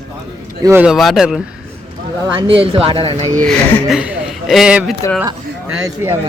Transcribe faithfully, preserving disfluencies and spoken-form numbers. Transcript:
ఇగో water. అన్నీ తెలుసు water అన్న. ఏ మిత్రుడా.